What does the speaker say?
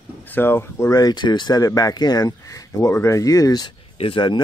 So we're ready to set it back in, and what we're going to use is